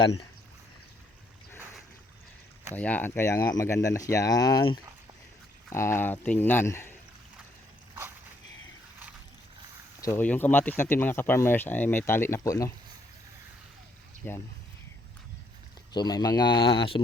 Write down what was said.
Kaya nga maganda na siyang tingnan. So yung kamatis natin, mga ka-farmers, ay may tali na po, no. Yan. So may mga